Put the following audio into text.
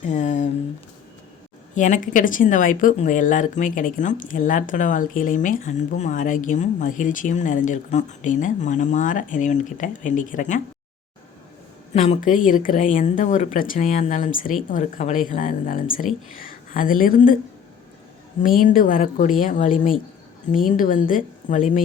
எனக்கு கிடைச்ச இந்த வாய்ப்பு உங்கள் எல்லாருக்குமே கிடைக்கணும். எல்லாத்தோட வாழ்க்கையிலையுமே அன்பும் ஆரோக்கியமும் மகிழ்ச்சியும் நிறைஞ்சிருக்கணும் அப்படின்னு மனமார இறைவன்கிட்ட வேண்டிக்கிறேங்க. நமக்கு இருக்கிற எந்த ஒரு பிரச்சனையாக இருந்தாலும் சரி, ஒரு கவலைகளாக இருந்தாலும் சரி, அதிலிருந்து மீண்டு வரக்கூடிய வலிமை, மீண்டு வந்து வலிமை.